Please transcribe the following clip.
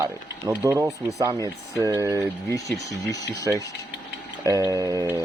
No dorosły samiec 236.